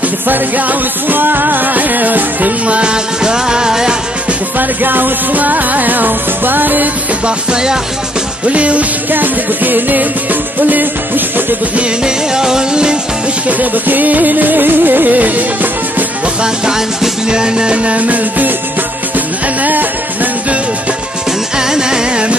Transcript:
تفرقع وشوايا ثم كفاية، تفرقع وشوايا وصبرت بحصيح. ولي وش كاتبغيني، ولي وش كتبغيني، ولي وش كتبغيني. وقعت عن قبلي أنا مندوب، أنا مندوب، أنا.